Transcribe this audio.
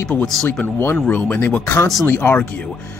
People would sleep in one room and they would constantly argue.